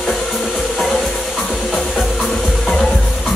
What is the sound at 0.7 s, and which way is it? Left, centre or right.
Music, centre.